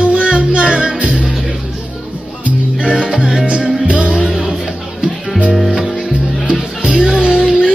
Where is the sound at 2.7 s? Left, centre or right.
Right.